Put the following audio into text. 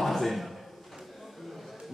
Wahnsinn.